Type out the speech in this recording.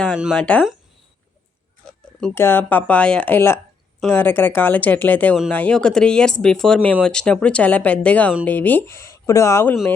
అన్నమాట. ఇంకా పపాయ ఇలా రకరకాల చెట్లు అయితే ఉన్నాయి. ఒక 3 years before మేము వచ్చినప్పుడు చాలా పెద్దగా ఉండేవి. ఇప్పుడు ఆవులు.